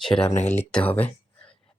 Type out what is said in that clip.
সেটা আপনাকে লিখতে হবে।